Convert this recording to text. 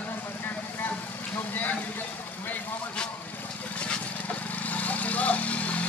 ខ្ញុំយេមេផង។